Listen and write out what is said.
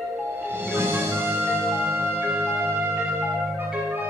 (no speech)